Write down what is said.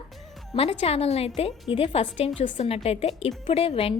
మన ఛానల్ని అయితే ఇదే ఫస్ట్ టైం చూస్తున్నట్టయితే ఇప్పుడే వెంటనే.